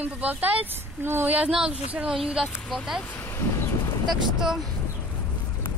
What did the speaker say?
Поболтать, но я знала, что все равно не удастся поболтать. Так что.